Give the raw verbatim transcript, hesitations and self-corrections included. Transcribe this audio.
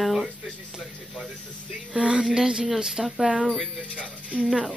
Out. Um, anything else to talk about? No.